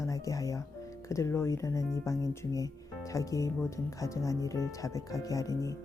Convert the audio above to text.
떠나게 하여 그들로 이르는 이방인 중에 자기의 모든 가증한 일을 자백하게 하리니.